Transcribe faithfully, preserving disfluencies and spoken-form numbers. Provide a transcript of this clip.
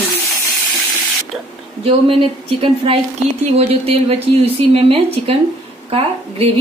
जो मैंने chicken fry की थी वो जो तेल बची उसी में मैं चिकन का ग्रेवी।